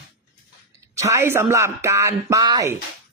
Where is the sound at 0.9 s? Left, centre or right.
Centre.